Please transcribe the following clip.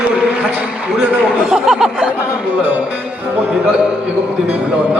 이렇게 같이 노래하다가 어디 순간 깜짝 놀라요. 얘가 무대 위에 올라왔나?